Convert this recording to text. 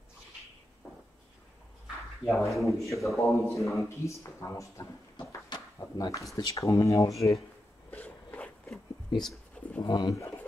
Я возьму еще дополнительную кисть, потому что одна кисточка у меня уже